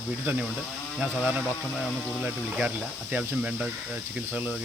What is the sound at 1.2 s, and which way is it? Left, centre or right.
Speech, centre.